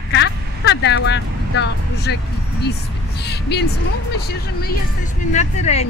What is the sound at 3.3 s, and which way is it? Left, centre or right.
Speech, left.